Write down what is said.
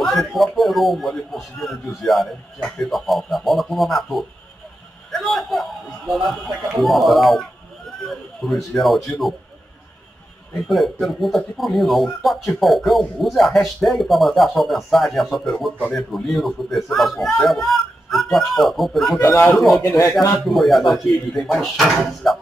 O próprio Heron ali conseguindo desviar, né? Ele tinha feito a falta. A bola com o Nonato. O lateral para o Esmeraldino. Tem pergunta aqui para o Lino. O Totti Falcão, use a hashtag para mandar a sua mensagem, a sua pergunta também para o Lino, para o PC Vasconcelos. O Totti Falcão pergunta: Lino, você acha que o Goiás é o time que tem mais chance de escapar?